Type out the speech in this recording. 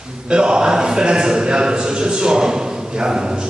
Però a differenza delle altre associazioni che hanno un